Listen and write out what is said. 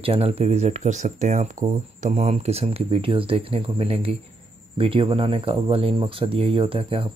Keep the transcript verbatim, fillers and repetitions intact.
Channel पे visit कर सकते हैं, आपको तमाम किस्म की वीडियोस देखने को मिलेंगी। वीडियो बनाने का अव्वलीन मकसद यही होता है कि आप।